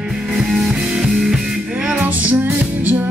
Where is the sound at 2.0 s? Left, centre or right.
Right.